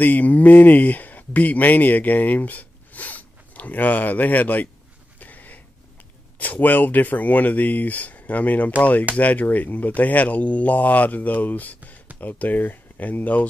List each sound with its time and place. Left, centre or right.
0.0 s speech: left
5.2 s a sound: left
6.3 s speech: left